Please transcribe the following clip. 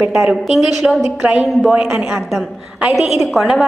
పెట్టారు. ఇంగ్లీష్ లో the crying boy అని అర్థం. అయితే ఇది కొండ.